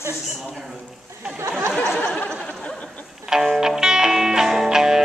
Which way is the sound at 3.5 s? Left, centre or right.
Centre.